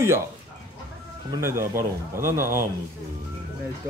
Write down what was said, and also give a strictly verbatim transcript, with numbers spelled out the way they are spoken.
いや、仮面ライダーバロンバナナアームズ。えっと。